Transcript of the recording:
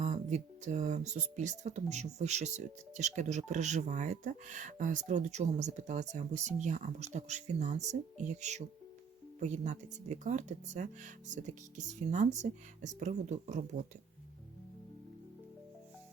Від суспільства, тому що ви щось тяжке дуже переживаєте. З приводу чого ми запитали, це або сім'я, або ж також фінанси. І якщо поєднати ці дві карти, це все-таки якісь фінанси з приводу роботи.